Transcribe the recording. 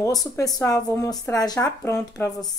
Almoço, pessoal, vou mostrar já pronto pra vocês.